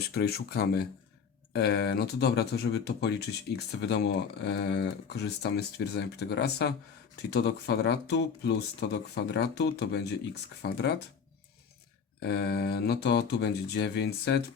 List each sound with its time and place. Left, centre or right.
0.1 s speech: left
12.2 s speech: left